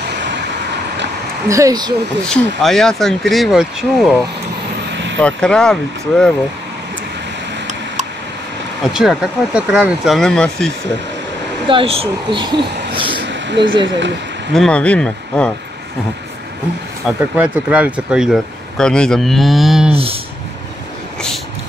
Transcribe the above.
Daj šuti. A ja sam krivo čuo. Pa kravicu, evo. A čuj, a kakva je to kravica, ali nema sise? Daj šuti. Ne zezaj me. Nema vime, a. A kakva je to kravica koja ide, koja ne ide?